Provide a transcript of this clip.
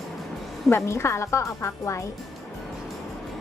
แบบนี้ค่ะ แล้วก็เอาพักไว้